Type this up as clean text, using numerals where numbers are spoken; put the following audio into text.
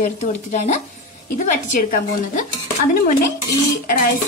ചേർത്ത് കൊടുത്തിട്ടാണ് ഇത് വറ്റിച്ചെടുക്കാൻ പോകുന്നത്. അതിനു മുന്നേ ഈ റൈസ്